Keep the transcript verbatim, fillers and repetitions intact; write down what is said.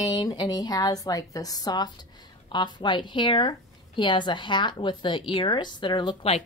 And he has like this soft off-white hair. He has a hat with the ears that are look like